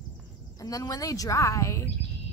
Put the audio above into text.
And then when they dry,